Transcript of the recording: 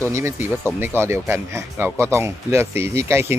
ตัวนี้เป็นสีผสมในกอเดียวกันฮะเราก็ต้องเลือกสีที่ใกล้เคียง